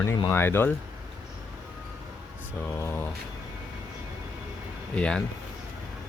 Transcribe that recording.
Morning, mga idol. So, ayan.